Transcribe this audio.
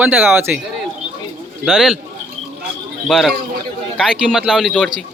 कोणत्या गावाचे? दरेल. बरं, काय किंमत लावली जोडची?